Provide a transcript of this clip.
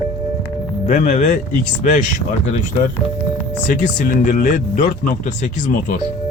BMW X5 arkadaşlar. 8 silindirli 4.8 motor.